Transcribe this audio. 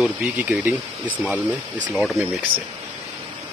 और बी की ग्रेडिंग इस माल में, इस लॉट में मिक्स है।